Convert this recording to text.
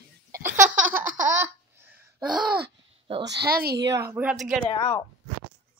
It was heavy here. We have to get it out.